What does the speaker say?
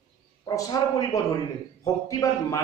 প্ৰচাৰ কৰিব ধৰিলে। ভক্তিবাদ।